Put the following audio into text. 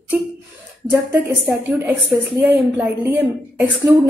ठीक, जब तक स्टैट्यूट एक्सप्रेसली या इम्प्लाइडली एक्सक्लूड।